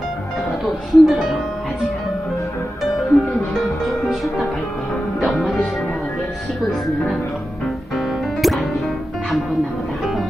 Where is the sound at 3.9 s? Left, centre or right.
Centre.